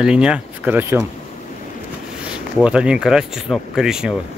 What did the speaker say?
Линя с карасем. Вот один карась, чеснок коричневый.